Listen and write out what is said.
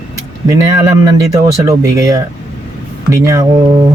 Di niya alam nandito ako sa loob eh, kaya di niya ako.